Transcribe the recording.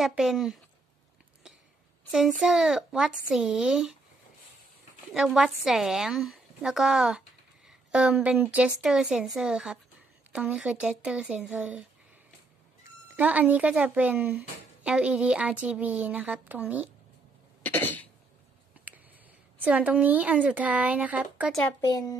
จะเป็น เซนเซอร์วัดสี แล้ววัดแสง แล้วก็ เป็น gesture sensor ครับ ตรงนี้คือ gesture sensor แล้วอันนี้ก็จะเป็น LED RGB นะครับ ตรงนี้ ส่วนตรงนี้อันสุดท้ายนะครับ ก็จะเป็น